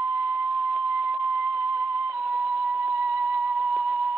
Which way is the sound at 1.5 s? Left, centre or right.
Right.